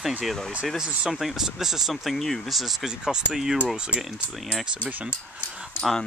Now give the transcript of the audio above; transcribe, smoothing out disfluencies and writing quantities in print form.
Things here though, you see, this is something new. This is because it costs €3 to get into the exhibition, and